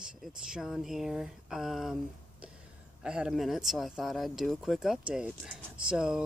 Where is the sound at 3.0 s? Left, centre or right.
Centre.